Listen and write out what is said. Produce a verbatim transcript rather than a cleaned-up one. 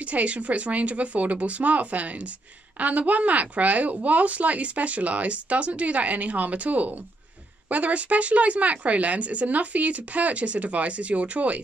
Reputation for its range of affordable smartphones, and the One Macro, while slightly specialised, doesn't do that any harm at all. Whether a specialised macro lens is enough for you to purchase a device is your choice.